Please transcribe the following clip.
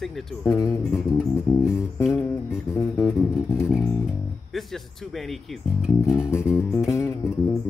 Signature. This is just a two-band EQ.